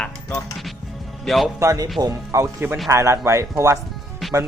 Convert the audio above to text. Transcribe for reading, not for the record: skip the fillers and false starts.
เนาะ เดี๋ยวตอนนี้ผมเอาเคเบิลไทรัดไว้ เพราะว่า มัน